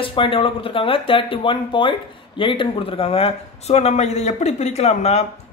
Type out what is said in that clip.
Point எவ்வளோ கொடுத்துருக்காங்க? 31.8ன்னு கொடுத்துருக்காங்க. ஸோ நம்ம இதை எப்படி பிரிக்கலாம்னா,